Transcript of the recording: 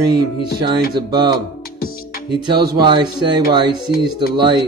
He shines above. He tells why I say why he sees the light.